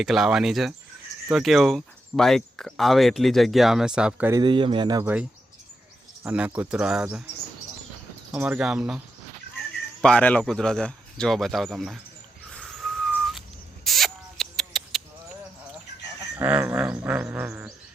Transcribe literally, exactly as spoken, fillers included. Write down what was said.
લાવવાની છે. તો કેવું, બાઇક આવે એટલી જગ્યા અમે સાફ કરી દઈએ, મેં ને ભાઈ. અને કૂતરો આવ્યો છે અમારા ગામનો, પારેલો કૂતરો છે. જો બતાવો તમને.